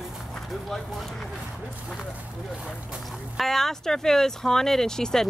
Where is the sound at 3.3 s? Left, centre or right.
Centre.